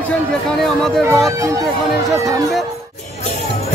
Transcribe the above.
যেখানে আমাদের রথ কিন্তু এখানে এসে থামবে।